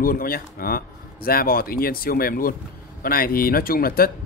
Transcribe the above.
Luôn các bác nhá. Đó, da bò tự nhiên siêu mềm luôn. Con này thì nói chung là chất.